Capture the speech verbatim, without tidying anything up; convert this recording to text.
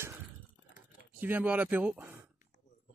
Qui vient boire l'apéro.